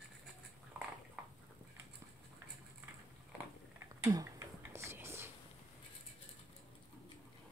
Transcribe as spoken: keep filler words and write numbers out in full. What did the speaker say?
うん。よしよし。